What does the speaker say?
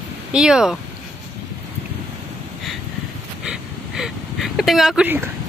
Iyo. Kau tengok aku ni.